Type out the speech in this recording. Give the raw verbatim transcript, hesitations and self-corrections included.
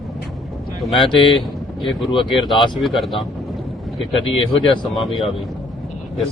تو میں تے ایہہ گرو اگے ارداس وی کردا کہ کدی ایہو جیہا سماں وی آوے۔ کہ